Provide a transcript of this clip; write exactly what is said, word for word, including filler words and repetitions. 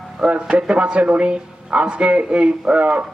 দেখতে পাচ্ছেন উনি আজকে এই।